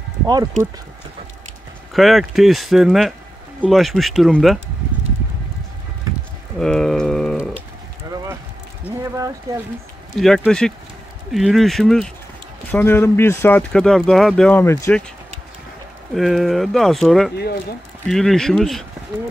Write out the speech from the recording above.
Arkut kayak tesislerine ulaşmış durumda. Merhaba. Merhaba, hoş geldiniz. Yaklaşık yürüyüşümüz sanıyorum bir saat kadar daha devam edecek. Daha sonra yürüyüşümüz.